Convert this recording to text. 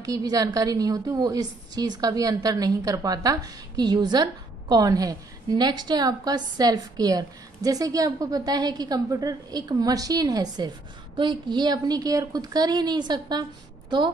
की भी जानकारी नहीं होती, वो इस चीज़ का भी अंतर नहीं कर पाता कि यूज़र कौन है। नेक्स्ट है आपका सेल्फ केयर। जैसे कि आपको पता है कि कंप्यूटर एक मशीन है सिर्फ, तो ये अपनी केयर खुद कर ही नहीं सकता, तो।